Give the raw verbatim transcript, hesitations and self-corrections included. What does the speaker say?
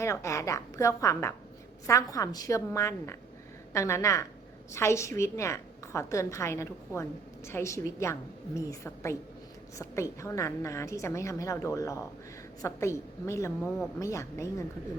เรา add อะเพื่อความแบบสร้างความเชื่อมั่นอะ ดังนั้นอะใช้ชีวิตเนี่ยขอเตือนภัยนะทุกคนใช้ชีวิตอย่างมีสติ สติเท่านั้นนะที่จะไม่ทำให้เราโดนหลอก สติไม่ละโมบไม่อยากได้เงินคนอื่น